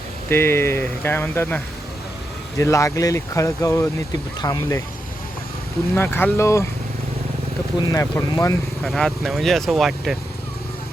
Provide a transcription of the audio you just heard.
ते काय म्हणतात ना, जे लागलेली खळखळणी ती थांबले. पुन्हा खाल्लो तर पुन्हा, पण मन राहत नाही, म्हणजे असं वाटतं.